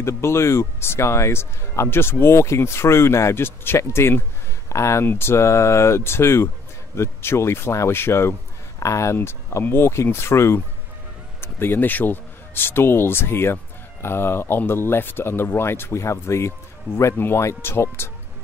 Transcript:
The blue skies. I'm just walking through now, just checked in and to the Chorley Flower Show, and I'm walking through the initial stalls here. On the left and the right we have the red and white topped